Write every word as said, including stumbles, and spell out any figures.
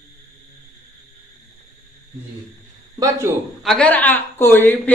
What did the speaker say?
जी बच्चों, अगर आ, कोई।